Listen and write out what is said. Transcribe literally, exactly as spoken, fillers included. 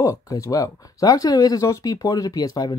Book as well. Sonic Generations is also being ported to P S five and